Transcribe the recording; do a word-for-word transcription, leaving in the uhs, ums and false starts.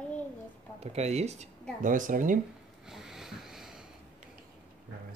Есть, папа. Такая есть? Да. Давай сравним. Давай.